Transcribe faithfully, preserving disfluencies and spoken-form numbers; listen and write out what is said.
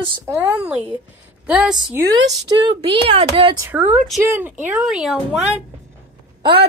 Only. This used to be a detergent area when a